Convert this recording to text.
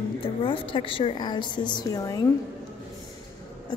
The rough texture adds this feeling.